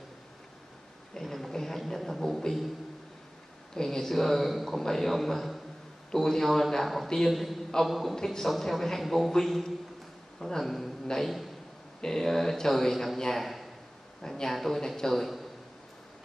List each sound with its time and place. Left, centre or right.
1.1 s a sound: centre
3.7 s a man's voice: centre
8.2 s a man's voice: centre
11.1 s a man's voice: centre
14.2 s a man's voice: centre